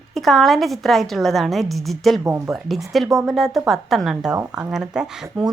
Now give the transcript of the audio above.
ഈ കാളേന്റെ ചിത്രമായിട്ടുള്ളതാണ് digital bomb. Digital ബോംബിന്റെ അകത്ത് 10 എണ്ണം ഉണ്ടാവും. അങ്ങനത്തെ 3.